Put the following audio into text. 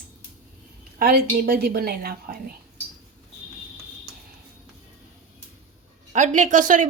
આ રીતની બધી બનાવી નાખવાની. આટલી કસોરી.